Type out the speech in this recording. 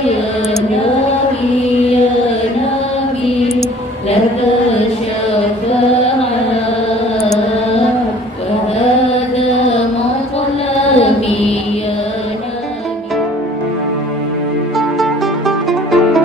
Ya Nabi, ya Nabi, laka syafa'ah wa hadha matlabi ya Nabi.